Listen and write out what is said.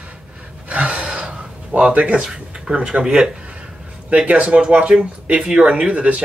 Well, I think that's pretty much going to be it. Thank you guys so much for watching. If you are new to this channel,